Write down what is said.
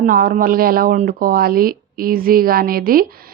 నార్మల్గా ఎలా వండుకోవాలి ఈజీగా అనేది.